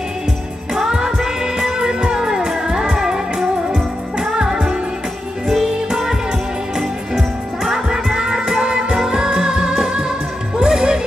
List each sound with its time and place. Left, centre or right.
0.7 s music: centre